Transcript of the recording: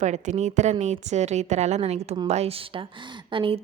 ಪಡ್ತೀನಿ. ಈ ಥರ ನೇಚರ್ ಈ ಥರ ಎಲ್ಲ ನನಗೆ ತುಂಬ ಇಷ್ಟ. ನಾನು ಈ.